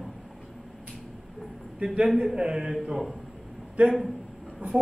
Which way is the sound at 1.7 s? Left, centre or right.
Right.